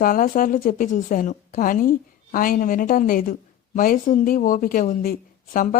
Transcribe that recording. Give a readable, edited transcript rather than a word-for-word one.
చాలాసార్లు చెప్పి చూశాను. కానీ ఆయన వినటం లేదు. వయసుంది, ఓపిక ఉంది.